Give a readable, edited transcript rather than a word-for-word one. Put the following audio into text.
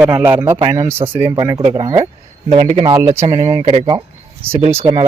நல்லா இருந்தால் ஃபைனான்ஸ் வசதியும் பண்ணி கொடுக்குறாங்க. இந்த வண்டிக்கு 4 லட்சம் மினிமம் கிடைக்கும். சிபில் ஸ்கோர் நல்லா.